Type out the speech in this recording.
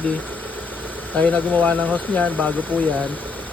Tayo na gumawa ng hose niyan, bago po yan.